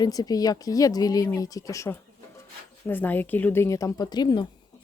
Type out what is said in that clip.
Принципі, як і є дві лінії, тільки що не знаю, якій людині там потрібно.